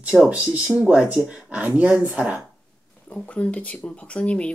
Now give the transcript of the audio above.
지체 없이 신고하지 아니한 사람. 그런데 지금 박사님이